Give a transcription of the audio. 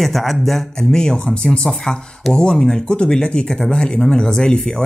يتعدى 150 صفحة، وهو من الكتب التي كتبها الإمام الغزالي في